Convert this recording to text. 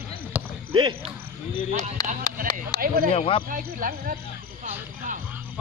ดี เยี่ยมครับ